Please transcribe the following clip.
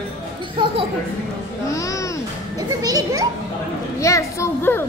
Is it really good? Yes, so good.